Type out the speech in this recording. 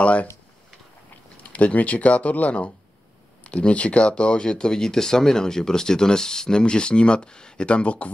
Ale teď mě čeká tohle, no. Teď mě čeká to, že to vidíte sami, no, že prostě to nemůže snímat, je tam